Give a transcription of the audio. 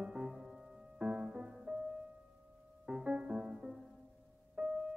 (no speech)